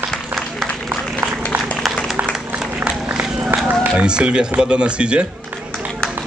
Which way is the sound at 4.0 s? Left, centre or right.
Right.